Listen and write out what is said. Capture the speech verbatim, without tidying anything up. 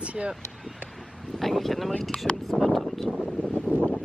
Hier eigentlich an einem richtig schönen Spot und